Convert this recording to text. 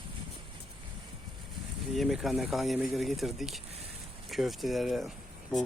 Yemekhaneden kalan yemekleri getirdik. Köftelere.